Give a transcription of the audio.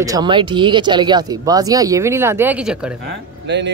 چھما ہی ٹھیک اے، چل گیا سی۔ بازیاں ایہہ وی نہیں لاندے، ایہہ کی چکر اے؟ ہیں؟ نہیں، نہیں۔